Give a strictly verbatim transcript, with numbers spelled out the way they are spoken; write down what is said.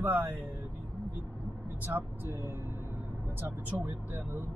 Var, øh, vi, vi, vi tabte, øh, hvad tabte vi to et dernede.